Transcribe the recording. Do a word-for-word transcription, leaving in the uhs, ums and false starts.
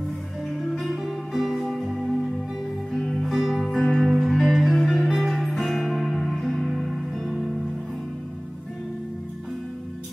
(no speech)